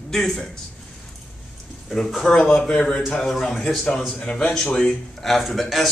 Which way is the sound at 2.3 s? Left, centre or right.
Centre.